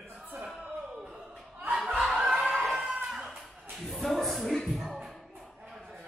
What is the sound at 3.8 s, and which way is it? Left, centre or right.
Music, centre.